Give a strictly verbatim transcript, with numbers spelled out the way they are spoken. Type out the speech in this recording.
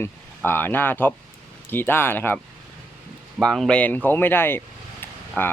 อ่าหน้าท็อปกีตาร์นะครับ บางแบรนด์เขาไม่ได้ อ่า